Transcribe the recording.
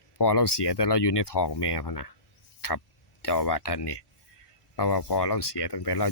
พ่อลาวเสียแต่ลาวอยู่ในท้องแม่พะนะ ครับ เจ้าอาวาสท่านนี่ ลาวว่าพ่อลาวเสียตั้งแต่ลาว